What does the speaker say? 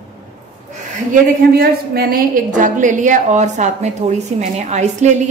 ये देखें व्यूअर्स, मैंने एक जग ले लिया और साथ में थोड़ी सी मैंने आइस ले ली।